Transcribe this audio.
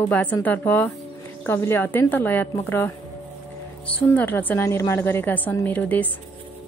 वाचनतर्फ। कविले अत्यन्त लयात्मक र सुन्दर रचना निर्माण गरेका छन्। मेरो देश।